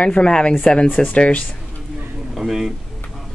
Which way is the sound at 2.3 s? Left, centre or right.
Centre.